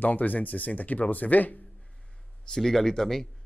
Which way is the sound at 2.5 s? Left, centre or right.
Centre.